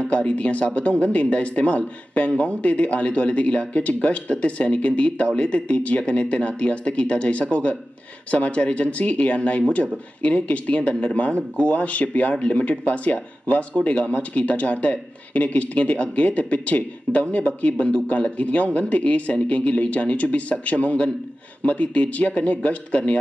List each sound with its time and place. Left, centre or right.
0.1 s speech: left